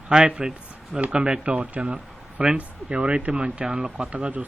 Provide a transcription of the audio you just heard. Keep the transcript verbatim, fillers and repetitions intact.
Hi friends, welcome back to our channel. Friends, ఎవరైతే మన channel కొత్తగా చూస్తున్నారో.